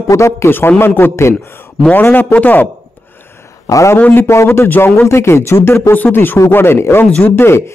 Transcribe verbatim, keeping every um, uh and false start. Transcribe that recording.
প্রতাপকে সম্মান করতেন। মহারানা প্রতাপ আরাবল্লী পর্বতের জঙ্গল থেকে যুদ্ধের প্রস্তুতি শুরু করেন এবং যুদ্ধে।